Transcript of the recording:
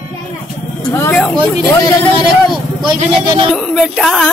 कोई भी नहीं देने हमारे को, कोई भी नहीं देने। बेटा।